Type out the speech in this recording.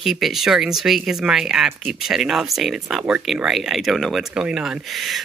Keep it short and sweet because my app keeps shutting off saying it's not working right. I don't know what's going on.